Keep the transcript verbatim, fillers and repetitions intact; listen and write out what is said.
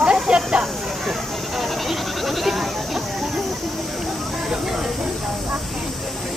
出しちゃった。